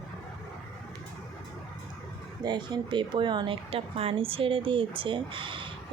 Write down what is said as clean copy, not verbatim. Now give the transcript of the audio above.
দেখেন পেঁপোয় অনেকটা পানি ছেড়ে দিয়েছে।